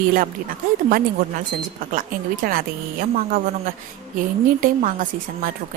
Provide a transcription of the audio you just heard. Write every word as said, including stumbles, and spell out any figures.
அப்படின்னாக்கா இது மாதிரி நீங்கள் ஒரு நாள் செஞ்சு பார்க்கலாம். எங்கள் வீட்டில் நிறைய மாங்காய் வருங்க. எனி டைம் மாங்காய் சீசன் மாதிரி இருக்கும்.